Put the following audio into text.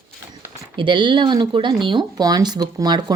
ಇದೆಲ್ಲವನ್ನು ಕೂಡ ನೀವು ಪಾಯಿಂಟ್ಸ್ ಬುಕ್ ಮಾಡಿಕೊಂಡು.